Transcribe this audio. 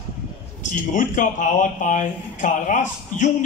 Team Rytger powered by Karl Rask Jr.